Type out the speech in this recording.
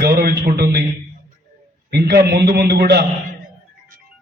గౌరవించుకుంటుంది. ఇంకా ముందు ముందు కూడా.